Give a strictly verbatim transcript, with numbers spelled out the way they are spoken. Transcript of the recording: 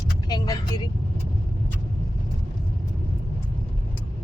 ಹೆಂಗಂತೀರಿ?